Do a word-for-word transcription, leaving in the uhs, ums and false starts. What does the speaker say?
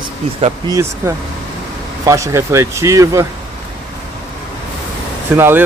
Pisca-pisca, faixa refletiva, sinaleira.